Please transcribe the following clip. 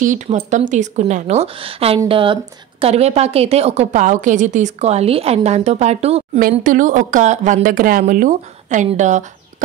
Sheet మొత్తం తీసుకున్నాను. And కరివేపాకు అయితే ఒక పావు కేజీ తీసుకోవాలి. అండ్ దాంతోపాటు మెంతులు ఒక 100 గ్రాములు అండ్.